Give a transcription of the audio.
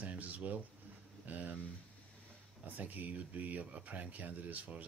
Times as well. I think he would be a prime candidate as far as.